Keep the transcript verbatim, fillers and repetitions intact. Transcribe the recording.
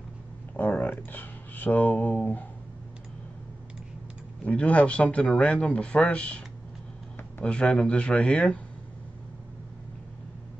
All right, so we do have something to random, but first, let's random this right here.